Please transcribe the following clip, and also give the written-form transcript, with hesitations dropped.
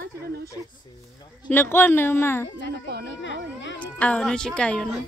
Nws quaj nws mas. Nws tsis kam yuav nws.